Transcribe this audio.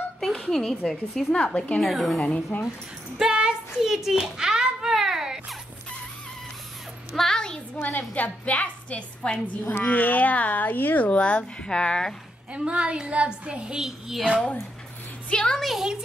I think he needs it because he's not licking or doing anything. Best TT ever! Molly's one of the bestest friends you have. Yeah, you love her. And Molly loves to hate you. She only hates